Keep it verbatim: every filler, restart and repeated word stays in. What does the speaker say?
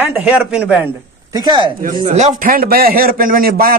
Hair pin bend, ठीक है, left hand hair pin bend, बायां।